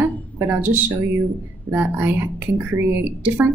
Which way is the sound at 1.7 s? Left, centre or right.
Right.